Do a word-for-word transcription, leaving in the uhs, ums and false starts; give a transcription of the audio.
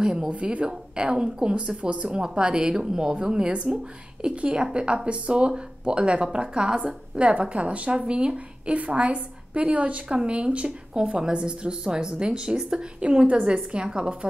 Removível é um, como se fosse um aparelho móvel mesmo e que a, a pessoa leva para casa, leva aquela chavinha e faz periodicamente, conforme as instruções do dentista, e muitas vezes quem acaba fazendo